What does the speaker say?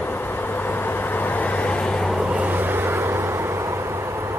(no speech)